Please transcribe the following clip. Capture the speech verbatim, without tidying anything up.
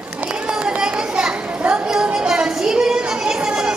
ありがとうございました。東京メトロシーブルーの皆様でした。